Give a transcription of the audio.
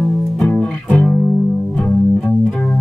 (no speech)